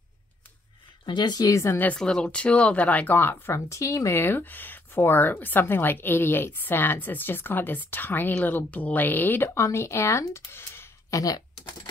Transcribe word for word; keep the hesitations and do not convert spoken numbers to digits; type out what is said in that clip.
I'm just using this little tool that I got from Temu for something like eighty-eight cents. It's just got this tiny little blade on the end, and it